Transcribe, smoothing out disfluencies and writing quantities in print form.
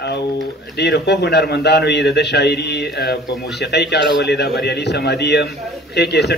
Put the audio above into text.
او ډېرو ښو هنرمندانو یې د ده شاعري په موسیقۍ کې اړولې ده. بریالي صمدي هم ښې کیسټ.